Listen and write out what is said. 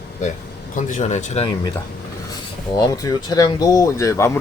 네, 컨디션의 차량입니다. 아무튼 이 차량도 이제 마무리.